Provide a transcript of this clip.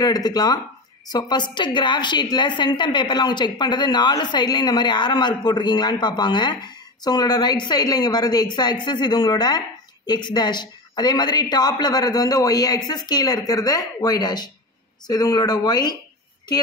எடுத்துக்கலாம். So first graph ஷீட்டில் centum பேப்பரில் அவங்க செக் பண்ணுறது நாலு சைடில் இந்த மாதிரி ஆரோ மார்க் போட்டிருக்கீங்களான்னு பார்ப்பாங்க. ஸோ உங்களோட ரைட் சைடில் இங்கே வர்றது எக்ஸ் ஆக்சிஸ், இது உங்களோட எக்ஸ் டேஷ். அதே மாதிரி டாப்பில் வர்றது வந்து ஒய் ஆக்சிஸ், கீழே இருக்கிறது Y dash. So இது உங்களோட ஒய்.